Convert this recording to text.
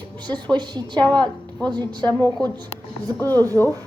W przyszłości chciała tworzyć samochód z gruzów.